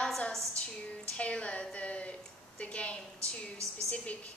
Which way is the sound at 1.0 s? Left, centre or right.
Left.